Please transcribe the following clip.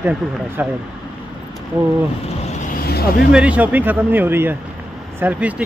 Tempo खड़ा है शायद। तो अभी भी मेरी शॉपिंग ख़त्म नहीं हो रही है। Selfie stick.